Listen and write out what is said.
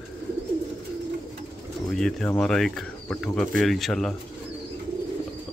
तो ये थे हमारा एक पट्ठों का पेड़ इंशाल्लाह।